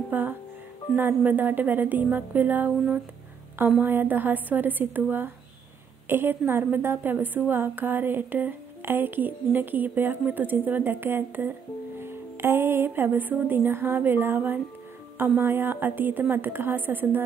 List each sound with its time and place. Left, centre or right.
0.1 s a woman's voice: right
6.0 s a woman's voice: right